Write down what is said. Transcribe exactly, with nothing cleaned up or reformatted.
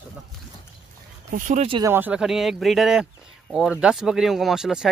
खूबसूरत चीज़ें माशाल्लाह खड़ी हैं। एक ब्रीडर है और दस बकरियों का माशाल्लाह।